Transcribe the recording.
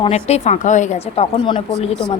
অনেকটাই ফাঁকা হয়ে গেছে। তখন মনে পড়লো যে তোমার।